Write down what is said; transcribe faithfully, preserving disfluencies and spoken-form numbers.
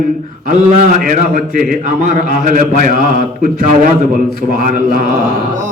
আল্লাহ, এরা হচ্ছে আমার আহলে বায়াত। উচ্চ আওয়াজ বলেন সুবহানাল্লাহ।